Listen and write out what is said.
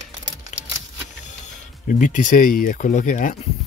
Il BT6 è quello che è.